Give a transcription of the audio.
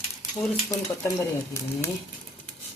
3 spoon ಕೊತ್ತಂಬರಿ ಹಾಕಿದ್ದೀನಿ.